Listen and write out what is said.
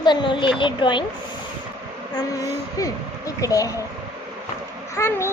बनवलेले ड्रॉइंग्स इकडे आहे. हा मी.